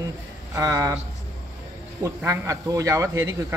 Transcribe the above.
อุทธังอัตโทยาวเทนี่คือ